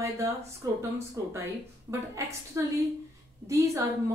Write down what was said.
By the scrotum scroti, but externally these are